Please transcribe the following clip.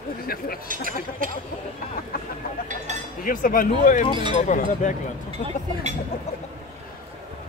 Die gibt's aber nur im Weserbergland.